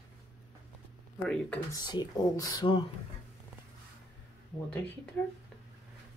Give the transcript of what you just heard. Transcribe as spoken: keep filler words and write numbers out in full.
Where you can see also water heater.